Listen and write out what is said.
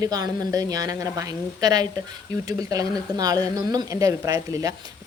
കാണുന്നുണ്ട്. ഞാനങ്ങനെ ഭയങ്കരമായിട്ട് യൂട്യൂബിൽ തിളങ്ങി നിൽക്കുന്ന ആൾ എന്നൊന്നും എന്റെ അഭിപ്രായത്തിലില്ല.